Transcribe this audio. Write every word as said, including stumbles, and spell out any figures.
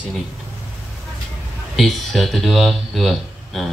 Sini. Tes satu dua dua. Nah.